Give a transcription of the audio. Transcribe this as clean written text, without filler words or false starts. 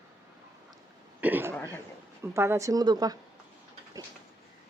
పద చిమ్ముదు పా.